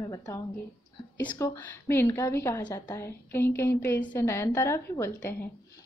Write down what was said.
मैं बताऊंगी। इसको मेनका भी कहा जाता है, कहीं कहीं पे इसे नयनतारा भी बोलते हैं।